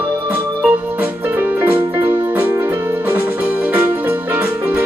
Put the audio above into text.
(no speech)